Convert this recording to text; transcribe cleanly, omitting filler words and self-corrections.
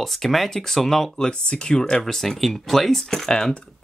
Schematic. So now let's secure everything in place and